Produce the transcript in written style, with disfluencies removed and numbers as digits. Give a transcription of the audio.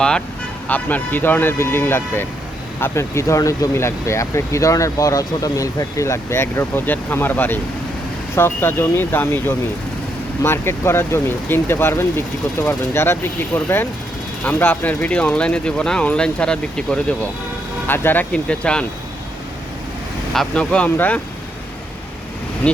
But আপনার কী ধরনের building লাগবে, আপনার কী ধরনের জমি লাগবে, আপনার কী ধরনের বড় ছোটো মিল ফ্যাক্টরি লাগবে, অ্যাগ্রো প্রজেক্ট, খামার বাড়ি, সস্তা জমি, দামি জমি, মার্কেট করার জমি কিনতে পারবেন, বিক্রি করতে পারবেন। যারা বিক্রি করবেন, আমরা আপনার ভিডিও অনলাইনে দেবো না, অনলাইন ছাড়া বিক্রি করে দেব। আর যারা কিনতে চান, আপনাকেও আমরা।